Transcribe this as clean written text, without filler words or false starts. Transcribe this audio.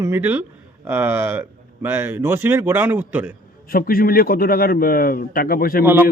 Middle নসিমের গোডাউনের উত্তরে। সব কিছু মিলিয়ে কত টাকার টাকা পয়সা মিলিয়ে?